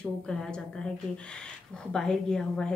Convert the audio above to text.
Show कराया जाता है कि वो बाहर गया हुआ है।